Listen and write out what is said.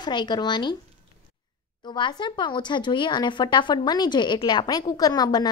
Fry કરવાની. તો વાસણ પણ ઓછા જોઈએ અને ફટાફટ બની જાય એટલે આપણે કુકરમાં બનાવી.